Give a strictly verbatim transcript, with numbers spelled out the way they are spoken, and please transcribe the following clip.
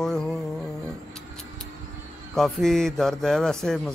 होए, काफ़ी दर्द है वैसे।